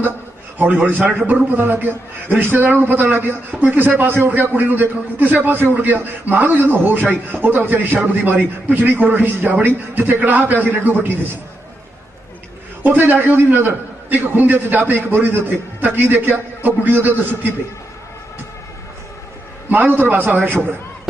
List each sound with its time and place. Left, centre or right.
0.6 s a man's voice: right
12.8 s a man's voice: right
19.7 s a man's voice: right